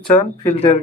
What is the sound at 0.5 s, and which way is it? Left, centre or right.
Speech, left.